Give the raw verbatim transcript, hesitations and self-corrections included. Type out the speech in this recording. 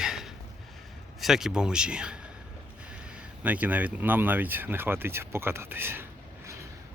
Всякі бомжі, на які навіть нам навіть не хватить покататись.